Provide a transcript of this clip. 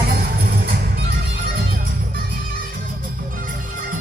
(no speech)